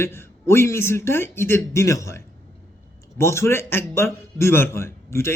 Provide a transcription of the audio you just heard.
ওই মিছিলটা ঈদের দিনে হয়, বছরে একবার দুইবার হয়, দুইটা।